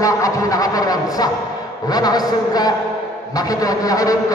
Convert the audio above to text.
Афинаҕа боруонса, 18 сылга Македонияҕа үрүҥ.